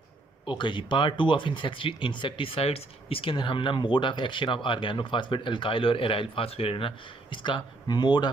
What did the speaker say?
Okay ji, part 2 of insecticides. इसके अंदर हम ना mode of action of organophosphate, alkyl और एराइल फास्फेट है ना, इसका मोड ऑफ